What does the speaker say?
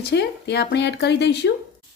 છે તે આપણે એડ કરી દઈશું.